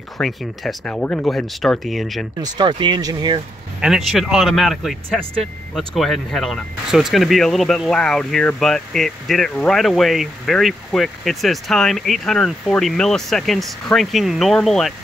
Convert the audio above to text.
Cranking test now. We're going to go ahead and start the engine. And start the engine here, and it should automatically test it. Let's go ahead and head on up. So it's going to be a little bit loud here, but it did it right away, very quick. It says time 840 milliseconds, cranking normal at